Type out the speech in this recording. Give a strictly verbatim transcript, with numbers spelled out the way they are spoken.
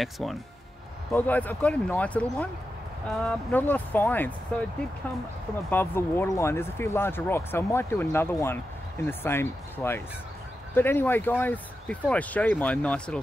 Next one. Well guys, I've got a nice little one. Um, not a lot of finds. So it did come from above the waterline. There's a few larger rocks, so I might do another one in the same place. But anyway guys, before I show you my nice little